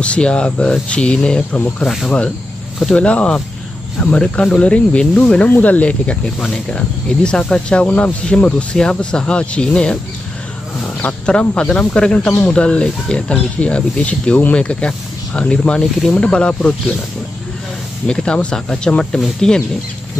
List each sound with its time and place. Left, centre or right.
0.0 s speech: left
11.0 s speech: left
18.0 s speech: centre